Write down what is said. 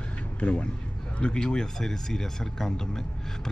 Pero bueno, lo que yo voy a hacer es ir acercándome.